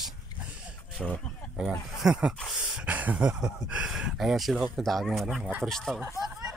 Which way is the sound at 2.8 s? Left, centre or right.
Right.